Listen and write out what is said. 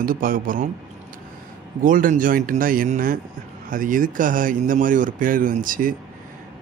வந்து பார்க்க போகிறோம். கோல்டன் ஜாயிண்ட்டுன்னா என்ன, அது எதுக்காக இந்த மாதிரி ஒரு பேர் வந்துச்சு?